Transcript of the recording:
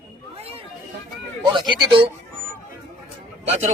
बोला, किती तो? 5.